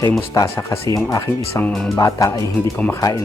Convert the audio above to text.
Mustasa kasi yung aking isang bata ay hindi kumakain.